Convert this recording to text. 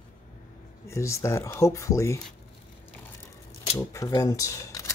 is that hopefully it will prevent